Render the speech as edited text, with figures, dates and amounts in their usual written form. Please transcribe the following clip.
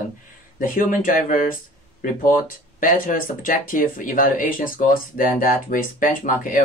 The human drivers report better subjective evaluation scores than that with benchmark.